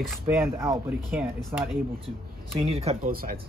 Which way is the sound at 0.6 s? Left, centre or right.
Centre.